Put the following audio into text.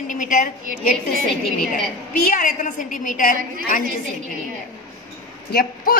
Centimetre? 8 centimetre. PR எத்தனை centimetre? 5 centimetre. எப்போ